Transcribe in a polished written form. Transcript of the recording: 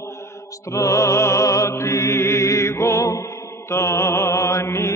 Στρατηγό.